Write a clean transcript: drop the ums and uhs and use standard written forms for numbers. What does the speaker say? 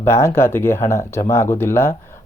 Bank ಖಾತೆಗೆ ಹಣ ಜಮಾ ಆಗೋದಿಲ್ಲ.